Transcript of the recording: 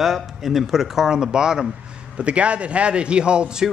Up and then put a car on the bottom. But the guy that had it, he hauled two.